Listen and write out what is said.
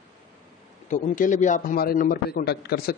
तो उनके लिए भी आप हमारे नंबर पर कॉन्टैक्ट कर सकते।